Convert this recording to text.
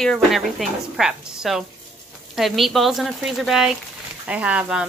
Here when everything's prepped. So I have meatballs in a freezer bag. I have